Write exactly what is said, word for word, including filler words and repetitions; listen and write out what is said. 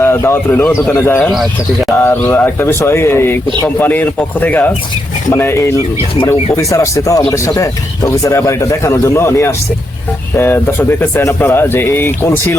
দাওয়াত রইলো, দোকানে যায়। আচ্ছা, ঠিক আছে। আর একটা বিষয়, এই কোম্পানির পক্ষ থেকে মানে এই মানে অফিসার আসছে তো আমাদের সাথে, তো অফিসার আবার এটা দেখানোর জন্য নিয়ে আসছে। এ, দর্শক দেখতেছেন আপনারা যে এই কলসি।